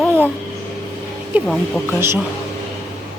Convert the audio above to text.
І вам покажу.